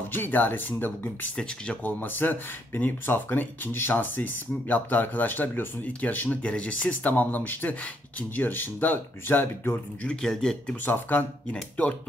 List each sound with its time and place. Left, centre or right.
0.1 s speech: left
1.3 s speech: centre
1.8 s speech: left
10.4 s speech: centre
10.9 s speech: left